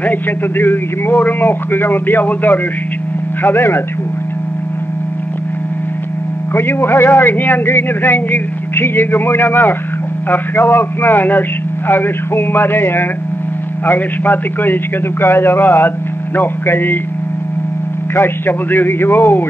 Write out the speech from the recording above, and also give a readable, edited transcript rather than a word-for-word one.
Faic iad an draoidh mòr a' nochdadh ann am beul an dorais, cha bhean iad dhut. Co-dhiù cha ghabhadh nighean Rìgh na Frainge tilleadh a-muigh no a-mach, ach dh'fhalbh Mànas agus chùm e roimhe, agus fada goirid gun tug e air an rathad, nochd e ri caisteal an Draoidh Mhòir.